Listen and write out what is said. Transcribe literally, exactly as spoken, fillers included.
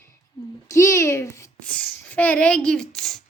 Gift. F R Gift.